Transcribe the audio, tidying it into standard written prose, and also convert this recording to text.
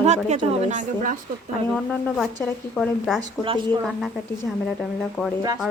ভাত খেতে হবে না, আগে ব্রাশ করতে হবে। মানে অন্য অন্য বাচ্চারা কি করে, ব্রাশ করতে গিয়ে কান্নাকাটি ঝামেলা টামেলা করে। আর।